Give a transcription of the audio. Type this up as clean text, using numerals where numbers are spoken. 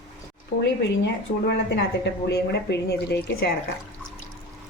പുളി പിഴിഞ്ഞ് ചൂടുവെള്ളത്തിനകത്തിട്ട പുളിയും കൂടെ പിഴിഞ്ഞ് ഇതിലേക്ക് ചേർക്കാം.